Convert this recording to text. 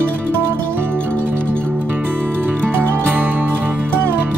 (no speech)